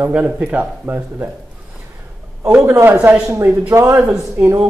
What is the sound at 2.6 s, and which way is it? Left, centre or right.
Speech, right.